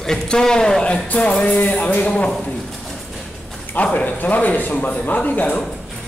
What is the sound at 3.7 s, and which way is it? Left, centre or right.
Speech, left.